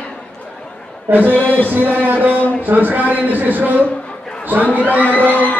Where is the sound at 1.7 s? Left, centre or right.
Right.